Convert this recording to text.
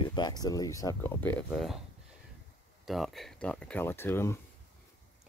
The backs of the leaves have got a bit of a darker colour to them.